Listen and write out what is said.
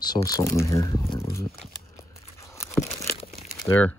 Saw something here. Where was it? There.